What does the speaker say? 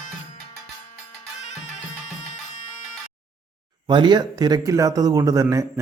വലിയ തിരക്കില്ലാത്തത് കൊണ്ട് തന്നെ.